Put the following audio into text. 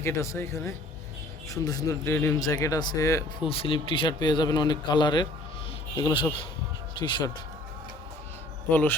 Jacket আছে এখানে, সুন্দর সুন্দর ডেনিম জ্যাকেট আছে, full sleeve T shirt পেয়ে যাবেন অনেক কালারের। এগুলো সব টি শার্ট, পলো।